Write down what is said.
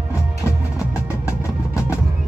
(no speech)